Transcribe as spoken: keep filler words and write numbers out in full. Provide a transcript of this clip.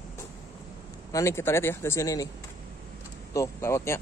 Nah nih kita lihat ya di sini nih. Tuh layoutnya.